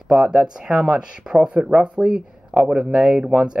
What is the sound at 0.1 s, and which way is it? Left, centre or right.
Speech, right.